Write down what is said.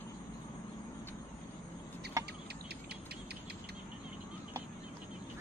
(no speech)